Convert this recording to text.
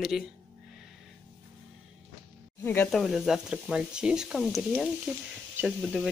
Готовлю завтрак мальчишкам, гренки. Сейчас буду